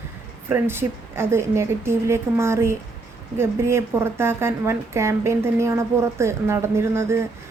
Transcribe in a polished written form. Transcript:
Friendship അത് നെഗറ്റീവിലേക്ക് മാറി. ഗബ്രിയെ പുറത്താക്കാൻ വൻ ക്യാമ്പയിൻ തന്നെയാണ് പുറത്ത് നടന്നിരുന്നത്.